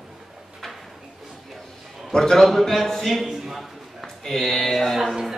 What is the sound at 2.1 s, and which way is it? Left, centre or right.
A man's voice, centre.